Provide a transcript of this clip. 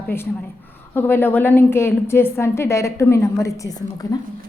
ఆపేసినామని. ఒకవేళ ఎవరన్నా ఇంకా హెల్ప్ చేస్తా అంటే డైరెక్ట్ మీ నెంబర్ ఇచ్చేసాం, ఓకేనా?